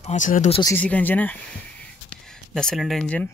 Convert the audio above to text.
5200 CC का engine है, 10 cylinder engine.